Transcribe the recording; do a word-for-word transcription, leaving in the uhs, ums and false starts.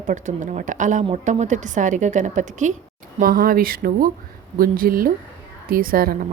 పడుతుందన్నమాట. అలా మొట్టమొదటిసారిగా గణపతికి మహావిష్ణువు గుంజిళ్ళు తీశారన్నమాట.